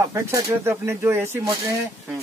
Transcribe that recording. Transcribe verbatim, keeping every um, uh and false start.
अपेक्षाकृत अपने जो एसी मोटरें हैं।